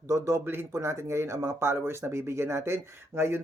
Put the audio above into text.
Dodoblehin po natin ngayon ang mga followers na bibigyan natin. Ngayon.